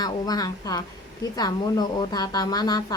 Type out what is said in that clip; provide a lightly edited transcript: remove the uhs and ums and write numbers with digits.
omāhaṃsā kisamuno odātamanasā